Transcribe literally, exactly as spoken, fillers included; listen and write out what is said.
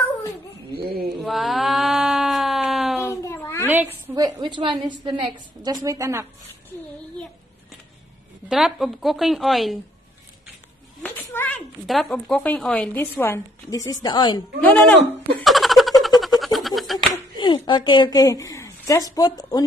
Yay. Wow. Next, whi- which one is the next? Just wait, anak. Drop of cooking oil. Which one? Drop of cooking oil. This one. This is the oil. No, no, no. Okay, okay. Just put only.